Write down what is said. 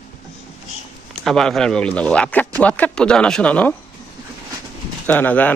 আবার ফেরার বগলে যাবো। আত কাটবো, আত কাটবো, যায় না শোনানো যায় না, যায়।